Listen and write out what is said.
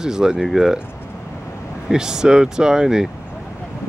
He's letting you get. He's so tiny.